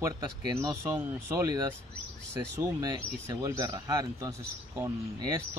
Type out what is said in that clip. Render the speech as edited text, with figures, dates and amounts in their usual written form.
Puertas que no son sólidas se sume y se vuelve a rajar. Entonces con esto.